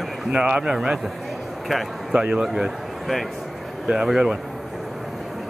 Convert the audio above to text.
No, I've never met you. Okay. Thought you looked good. Thanks. Yeah, have a good one.